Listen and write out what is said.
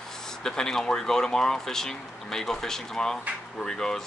Depending on where we go tomorrow fishing, I may go fishing tomorrow. Where we go is